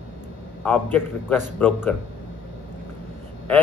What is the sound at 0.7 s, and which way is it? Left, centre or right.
Speech, centre.